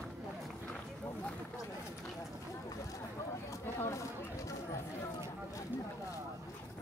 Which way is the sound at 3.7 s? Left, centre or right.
Left.